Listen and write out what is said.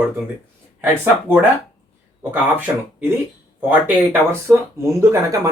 పడుతుంది. హెడ్సప్ కూడా ఒక ఆప్షన్. ఇది 48 అవర్స్ ముందు కనుక.